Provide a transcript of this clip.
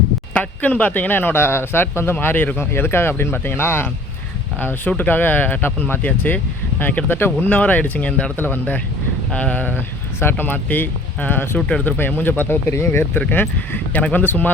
டக்குன்னு பார்த்தீங்கன்னா என்னோடய ஷர்ட் வந்து மாறி இருக்கும். எதுக்காக அப்படின்னு பார்த்தீங்கன்னா ஷூட்டுக்காக டப்புன்னு மாற்றியாச்சு. கிட்டத்தட்ட 1 ஹவர் ஆகிடுச்சிங்க இந்த இடத்துல வந்த ஷர்ட்டை மாற்றி ஷூட் எடுத்திருப்பேன். என் மூஞ்ச பார்த்தா தெரியும் வேர்த்திருக்கேன். எனக்கு வந்து சும்மா.